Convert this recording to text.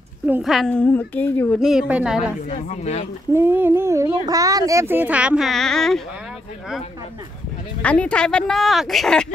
ลุงพันธุ์เมื่อกี้อยู่นี่ไปไหนล่ะ อยู่หลังห้องน้ำ นี่ลุงพันธุ์ FC ถามหา อันนี้ไทยบ้านนอก